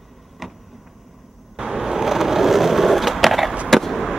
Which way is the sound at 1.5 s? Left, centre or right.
Centre.